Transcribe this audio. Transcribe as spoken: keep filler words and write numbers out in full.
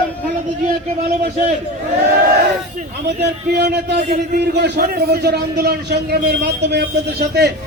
খালেদা জিয়াকে ভালোবাসেন, আমাদের প্রিয় নেতা, যিনি দীর্ঘ সতেরো বছর আন্দোলন সংগ্রামের মাধ্যমে আপনাদের সাথে।